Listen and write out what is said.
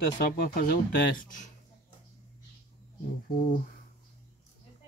É só para fazer o teste. Eu vou.